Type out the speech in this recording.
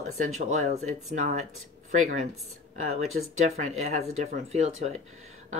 Essential oils. It's not fragrance, which is different. It has a different feel to it.